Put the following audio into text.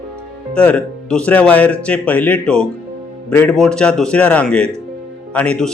तर दुसऱ्या वायरचे पहिले टोक ब्रेडबोर्डच्या दुसऱ्या रांगेत आणि.